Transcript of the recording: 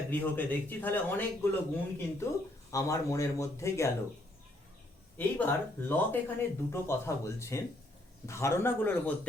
গৃহকে দেখছি, তাহলে অনেকগুলো গুণ কিন্তু আমার মনের মধ্যে গেল। এইবার লক এখানে দুটো কথা বলছেন ধারণাগুলোর মধ্যে।